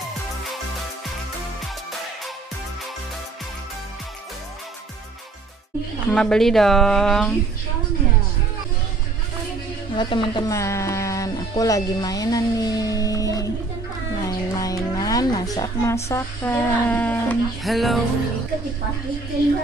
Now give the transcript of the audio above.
Mama beli dong. Halo teman-teman, aku lagi mainan nih. Main-mainan, masak-masakan. Hello.